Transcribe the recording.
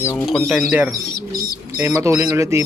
Yung contender. Eh matulin ulit.